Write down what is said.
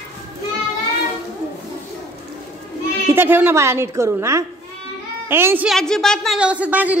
इथं ठेव ना बाळा नीट करून. हा एनशी अजिबात नाही, व्यवस्थित भाजी.